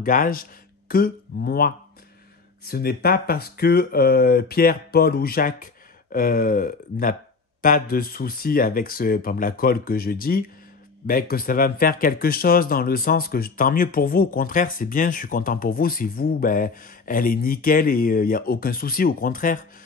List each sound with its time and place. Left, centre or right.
0.0 s speech: left